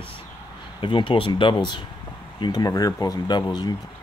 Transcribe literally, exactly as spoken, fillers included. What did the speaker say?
If you wanna pull some doubles, you can come over here and pull some doubles. You can